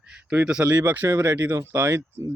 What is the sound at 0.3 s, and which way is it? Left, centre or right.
Speech, centre.